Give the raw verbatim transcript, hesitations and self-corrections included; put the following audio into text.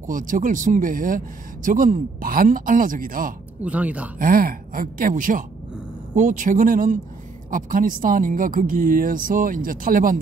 적을 숭배해. 저건 반알라적이다. 우상이다. 예, 깨부셔. 그 최근에는 아프가니스탄인가 거기에서 이제 탈레반.